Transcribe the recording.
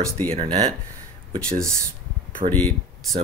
The internet, which is pretty